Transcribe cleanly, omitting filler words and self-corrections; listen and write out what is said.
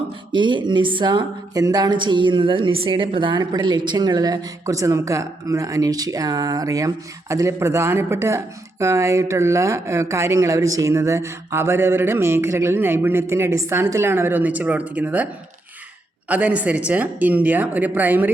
ഈ നിസ എന്താണ് ചെയ്യുന്നത്? നിസയുടെ പ്രധാനപ്പെട്ട ലക്ഷ്യങ്ങളെ കുറിച്ച് നമുക്ക് അറിയാം. അതിൽ പ്രധാനപ്പെട്ട ആയിട്ടുള്ള കാര്യങ്ങൾ അവർ ചെയ്യുന്നത് അവരവരുടെ മേഖലകളിൽ നൈപുണ്യത്തിന്റെ അടിസ്ഥാനത്തിലാണ് അവർ ഒന്നിച്ച് പ്രവർത്തിക്കുന്നത്. അതനുസരിച്ച് ഇന്ത്യ ഒരു പ്രൈമറി.